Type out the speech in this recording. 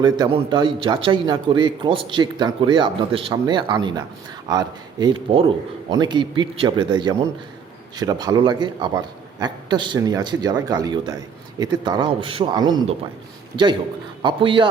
তেমনটাই যাচাই না করে, ক্রস চেক না করে আপনাদের সামনে আনি না। আর এরপরও অনেকেই পিঠ চাপড়ে দেয়, যেমন সেটা ভালো লাগে, আবার একটা শ্রেণী আছে যারা গালিও দেয়, এতে তারা অবশ্য আনন্দ পায়। যাই হোক, আপুইয়া।